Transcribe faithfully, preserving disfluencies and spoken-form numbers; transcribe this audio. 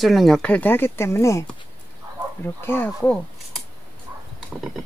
주는 역할도 하기 때문에 이렇게 하고.